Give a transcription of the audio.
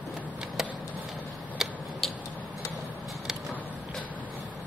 (no speech)